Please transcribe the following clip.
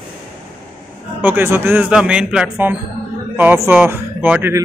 Okay, so this is the main platform of Guwahati.